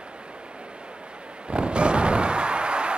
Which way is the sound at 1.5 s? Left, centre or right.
Right.